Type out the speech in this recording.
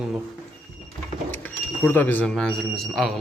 Burada bizim mənzilimizin ağılı.